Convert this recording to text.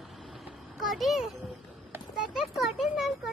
ಕೊಡಿ ತಾತ, ಕೊಡಿ, ನಾನು.